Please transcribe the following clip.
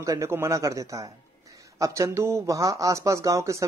करने को मना कर देता है। अब चंदू वहां आसपास गांव के सभी।